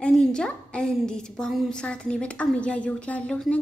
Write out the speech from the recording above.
እኔ እንጃ እንዴት በአሁኑ ሰዓት እኔ በጣም እያየሁት ያለሁት ነገር።